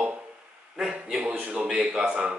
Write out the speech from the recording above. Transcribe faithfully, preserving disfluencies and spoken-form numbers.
ね、日本酒のメーカーさん。